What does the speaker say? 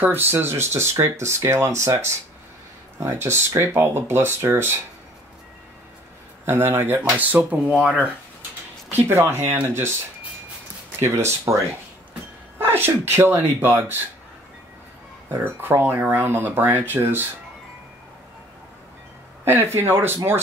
Curved scissors to scrape the scale insects. And I just scrape all the blisters. And then I get my soap and water, keep it on hand and just give it a spray. I should kill any bugs that are crawling around on the branches. And if you notice, more